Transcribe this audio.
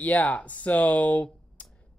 Yeah, so.